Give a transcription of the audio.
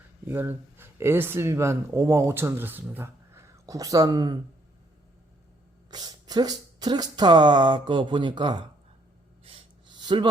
이거는 AS비만 55,000원 들었습니다. 국산 트렉스타 거 보니까.